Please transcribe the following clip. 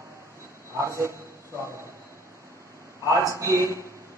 हार्दिक स्वागत है। आज के।